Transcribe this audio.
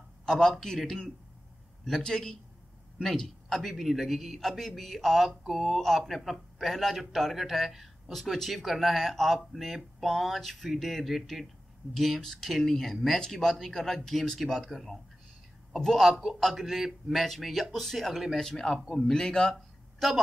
अब आपकी रेटिंग लग जाएगी? नहीं जी, अभी भी नहीं लगेगी। अभी भी आपको, आपने अपना पहला जो टारगेट है उसको अचीव करना है। आपने 5 FIDE rated games खेलनी है। मैच की बात नहीं कर रहा, गेम्स की बात कर रहा हूँ। अब वो आपको अगले मैच में या उससे अगले मैच में आपको मिलेगा, तब।